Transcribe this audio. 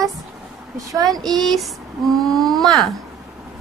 Which one is ma?